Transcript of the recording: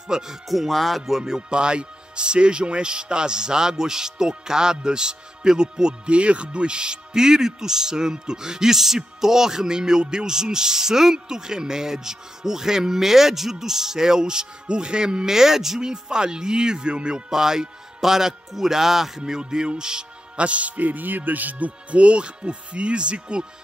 Com água, meu Pai, sejam estas águas tocadas pelo poder do Espírito Santo e se tornem, meu Deus, um santo remédio, o remédio dos céus, o remédio infalível, meu Pai, para curar, meu Deus, as feridas do corpo físico.